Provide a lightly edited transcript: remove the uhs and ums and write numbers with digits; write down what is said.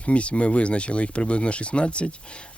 Місць ми визначили їх приблизно 16.